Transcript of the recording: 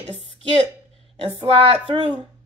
To skip and slide through.